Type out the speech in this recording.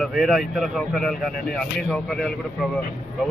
వేరే ఇతర సౌకర్యాలు కానివ్వండి, అన్ని సౌకర్యాలు కూడా ప్రభుత్వం.